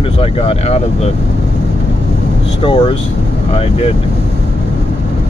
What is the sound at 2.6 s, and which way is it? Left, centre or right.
Speech, left.